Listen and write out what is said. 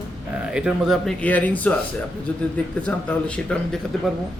এটার মধ্যে আপনি ইয়ারিংসও আছে, আপনি যদি দেখতে চান তাহলে সেটা আমি দেখাতে পারবো।